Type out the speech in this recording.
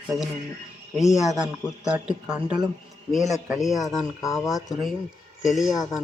11. விழியாதான் கூத்தாட்டுக் காண்டலும் வீழக் கழியாதான் காவா துறையும் தெளியாதான்.